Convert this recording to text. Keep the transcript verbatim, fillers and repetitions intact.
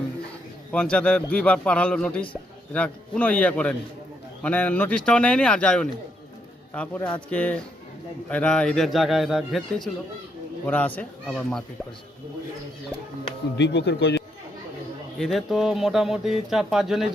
পঞ্চায়েতের দুইবার পাঠালো নোটিশ, এরা কোনো ইয়ে করেনি, মানে নোটিশটাও নেয়নি আর যায়ও নি। তারপরে আজকে এরা এদের জায়গায় এরা ঘেরতেই ছিল, ওরা আসে আবার মারপিট করেছে। দুই পক্ষের কয়জন? এদের তো মোটামুটি চার পাঁচজনই।